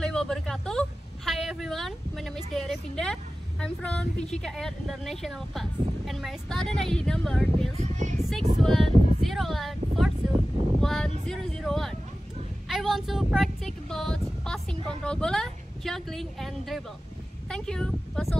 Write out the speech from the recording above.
Wabarakatuh. Hi everyone, my name is Dea Revinda. I'm from PGKR International Class and my student ID number is 6101421001. I want to practice about passing control bola, juggling and dribble. Thank you.